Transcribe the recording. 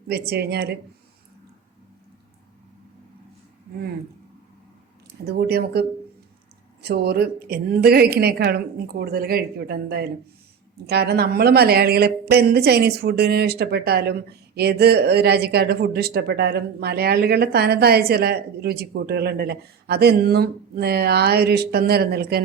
വെച്ച് കഴിഞ്ഞാൽ. അത് കൂട്ടി നമുക്ക് ചോറ് എന്ത് കഴിക്കണേക്കാളും കൂടുതൽ കഴിക്കും കേട്ടോ എന്തായാലും. കാരണം നമ്മൾ മലയാളികൾ എപ്പോൾ എന്ത് ചൈനീസ് ഫുഡിന് ഇഷ്ടപ്പെട്ടാലും ഏത് രാജ്യക്കാരുടെ ഫുഡ് ഇഷ്ടപ്പെട്ടാലും മലയാളികളുടെ തനതായ ചില രുചിക്കൂട്ടുകളുണ്ടല്ലേ, അതെന്നും ആ ഒരു ഇഷ്ടം നിലനിൽക്കുക.